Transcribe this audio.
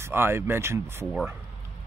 I mentioned before.